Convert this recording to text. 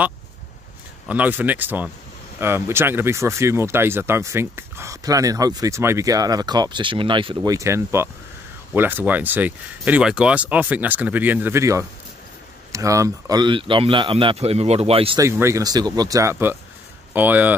I know for next time, which ain't going to be for a few more days, I don't think. Planning hopefully to maybe get out another carp session with Nath at the weekend, but we'll have to wait and see. Anyway, guys, I think that's going to be the end of the video. I'm now putting my rod away. Steve and Regan have still got rods out, but I